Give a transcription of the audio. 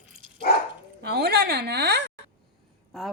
అవునా నానా?